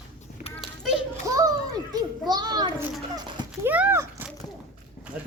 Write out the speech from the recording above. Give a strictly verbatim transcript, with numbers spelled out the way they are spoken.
Behold the water. Yeah.